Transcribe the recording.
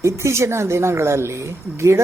ಇತ್ತೀಚಿನ ದಿನಗಳಲ್ಲಿ ಗಿಡ.